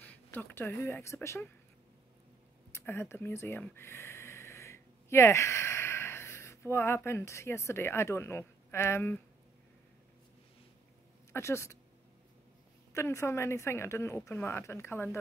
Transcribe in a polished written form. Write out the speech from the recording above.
Doctor Who exhibition at the museum. Yeah, what happened yesterday, I don't know. I just didn't film anything. I didn't open my advent calendar.